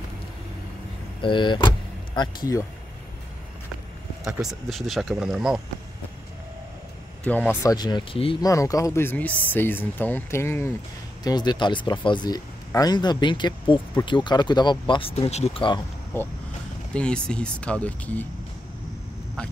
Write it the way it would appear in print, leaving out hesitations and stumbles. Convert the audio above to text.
Aqui, ó. Tá com essa... Deixa eu deixar a câmera normal. Tem um amassadinho aqui. Mano, é um carro 2006, então tem uns detalhes pra fazer. Ainda bem que é pouco, porque o cara cuidava bastante do carro. Ó, tem esse riscado aqui.